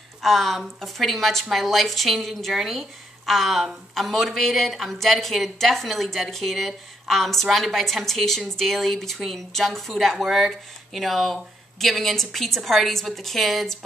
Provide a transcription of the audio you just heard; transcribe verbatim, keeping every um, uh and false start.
Um, of pretty much my life-changing journey. Um, I'm motivated, I'm dedicated, definitely dedicated. Um, surrounded by temptations daily between junk food at work, you know, giving into pizza parties with the kids.